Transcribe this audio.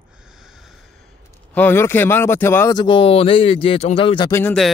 요렇게 마늘밭에 와가지고 내일 이제 쫑작업이 잡혀 있는데.